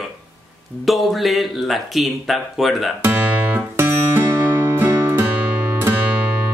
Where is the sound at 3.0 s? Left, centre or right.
Right.